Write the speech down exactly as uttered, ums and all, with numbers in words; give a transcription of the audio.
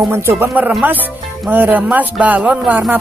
Mencoba meremas, meremas balon warna.